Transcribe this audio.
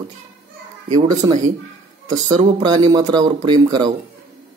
होती. एवढंच नाही तर सर्व प्राणीमात्रावर प्रेम करावं.